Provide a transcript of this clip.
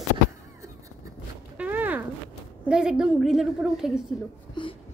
Guys, একদম গ্রিলের উপরে উঠে গেছিল।